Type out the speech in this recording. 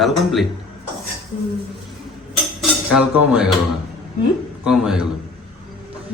ডাল কমপ্লিট? ডাল কম হয়ে গেল না? কম হয়ে গেল।